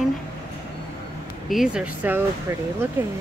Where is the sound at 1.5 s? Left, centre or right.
Centre.